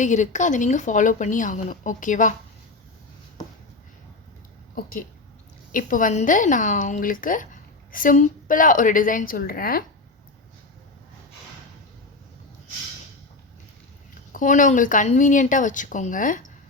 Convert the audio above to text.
இருக்குது, அதை நீங்கள் ஃபாலோ பண்ணி ஆகணும். ஓகேவா? ஓகே, இப்போ வந்து நான் உங்களுக்கு சிம்பிளாக ஒரு டிசைன் சொல்கிறேன். கோனை உங்களுக்கு கன்வீனியண்ட்டாக வச்சுக்கோங்க.